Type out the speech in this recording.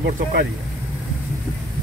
البرتقالية.